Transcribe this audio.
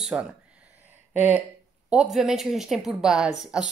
Funciona. Obviamente que a gente tem por base a